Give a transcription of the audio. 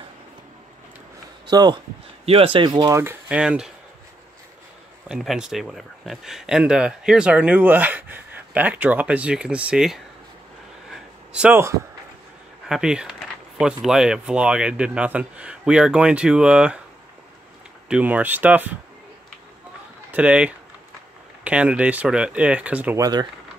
So, USA vlog and Independence Day, whatever. And here's our new backdrop, as you can see. So, happy 4th of July vlog. I did nothing. We are going to do more stuff today. Canada Day sort of eh, because of the weather.